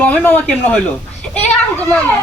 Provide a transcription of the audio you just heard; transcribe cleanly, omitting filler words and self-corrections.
টমি মামা কেমন হইলো? এই আঙ্গু মামা।